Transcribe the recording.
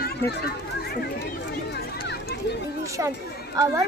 Division. Our